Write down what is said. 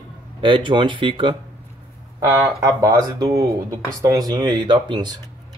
É de onde fica a base do pistãozinho aí da pinça.